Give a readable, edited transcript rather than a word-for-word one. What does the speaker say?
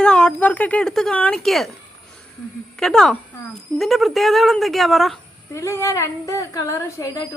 Art വർക്കൊക്കെ എടുത്ത് കാണിക്ക് കേട്ടോ. ഇതിന്റെ പ്രത്യേകതകൾ എന്തൊക്കെയാ പറ. ഇതിൽ ഞാൻ രണ്ട് കളർ ഷെയ്ഡായിട്ട്.